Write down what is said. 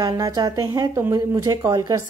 डालना चाहते हैं तो मुझे कॉल कर।